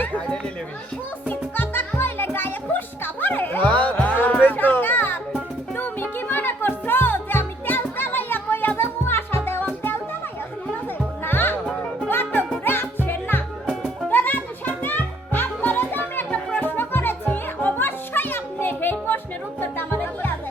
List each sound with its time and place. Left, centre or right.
1.3 s music: left
11.3 s music: left
13.7 s music: centre
14.1 s music: left
16.3 s music: centre
16.6 s music: left